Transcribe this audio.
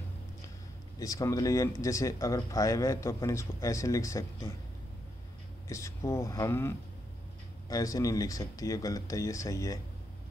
इसका मतलब ये जैसे अगर 5 है तो अपन इसको ऐसे लिख सकते हैं, इसको हम ऐसे नहीं लिख सकते, ये गलत है, ये सही है।